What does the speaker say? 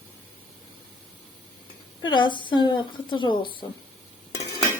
Biraz kıtır olsun.